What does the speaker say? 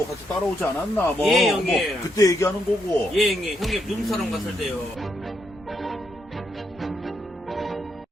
같이 따라오지 않았나 뭐. 예, 형님. 뭐 그때 얘기하는 거고. 예, 형님. 형님 룸사롱 갔을 때요.